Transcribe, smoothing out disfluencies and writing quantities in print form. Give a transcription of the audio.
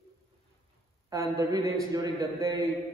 And the readings during that day.